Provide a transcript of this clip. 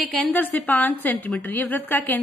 केंद्र से 5 सेंटीमीटर, ये वृत्त का केंद्र।